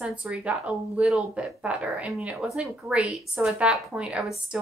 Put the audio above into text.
Sensory got a little bit better. I mean, it wasn't great. So at that point I was still